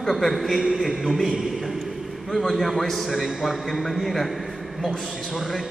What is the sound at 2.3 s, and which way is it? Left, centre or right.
A man's voice, centre.